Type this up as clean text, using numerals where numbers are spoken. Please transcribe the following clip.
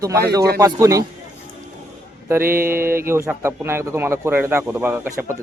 तुम्हाला जवळपास कोणी तरी घेऊ शकता. पुन्हा एकदा तुम्हाला कुऱ्हाडी दाखवतो बघा कशा पद्धती.